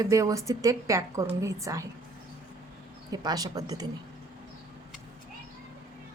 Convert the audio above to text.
व्यवस्थित ते पॅक करून घ्यायचं आहे. हे पहा अशा पद्धतीने.